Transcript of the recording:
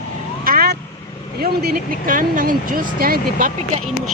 At yung dinikdikan ng juice niya, di ba, pigain mo.